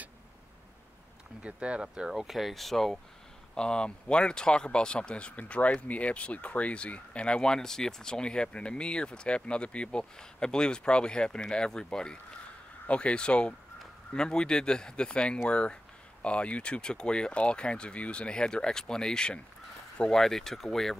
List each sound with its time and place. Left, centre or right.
1.4 s speech: centre
2.0 s speech: centre